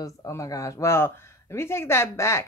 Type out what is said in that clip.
Oh my gosh. Well, let me take that back.